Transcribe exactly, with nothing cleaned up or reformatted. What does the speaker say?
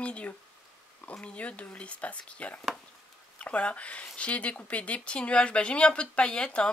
Milieu, au milieu de l'espace qu'il y a là. Voilà, j'ai découpé des petits nuages, bah, j'ai mis un peu de paillettes, hein,